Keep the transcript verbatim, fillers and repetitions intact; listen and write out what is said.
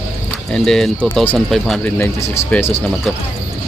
And then two thousand five hundred ninety-six pesos naman to.